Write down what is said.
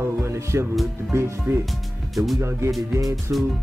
And a shiver if the bitch fit. That we gon' get it into.